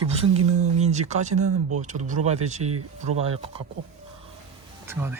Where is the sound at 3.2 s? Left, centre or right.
Centre.